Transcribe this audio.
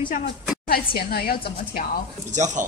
一下吗？块钱了，要怎么调？比较好。